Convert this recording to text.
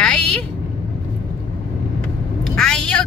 Aí eu